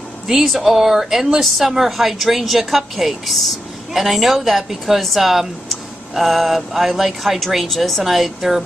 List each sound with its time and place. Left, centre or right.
0.3 s a woman's voice: centre